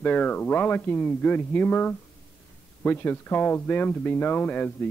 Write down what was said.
Their rollicking good humor, which has caused them to be known as the